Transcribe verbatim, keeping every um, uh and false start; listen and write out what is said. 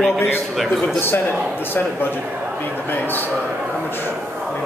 You can answer that With the Senate, the Senate budget being the base, uh, how much?